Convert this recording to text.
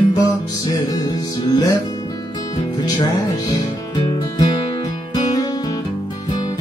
Boxes left for trash.